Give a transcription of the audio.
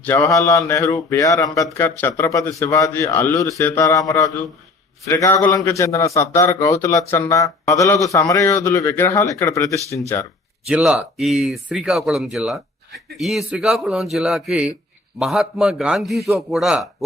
Jawaharlal Nehru, BR Ambedkar, Chhatrapati Shivaji, Alluri Sitaramaraju, శ్రీకాకుళంకు చెందిన సర్దార్ గౌతు లచ్చన్న మొదలగు సమరయోధులు విగ్రహాలు ఇక్కడ ప్రతిష్ఠించారు. జిల్లా ఈ శ్రీకాకుళం జిల్లా. ఈ శ్రీకాకుళం జిల్లాకి మహాత్మా గాంధీతో కూడా.